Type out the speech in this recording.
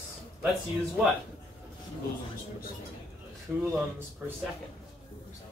Let's use what? Coulombs per second.